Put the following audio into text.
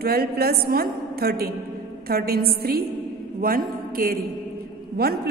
12 plus 1 13, 13 3, 1 carry, 1.